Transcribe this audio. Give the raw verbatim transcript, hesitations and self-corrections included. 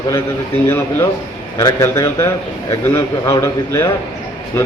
ফলে তিনজন ছিল, এরা খেলতে খেলতে একজনের হাওড়া পিছলে।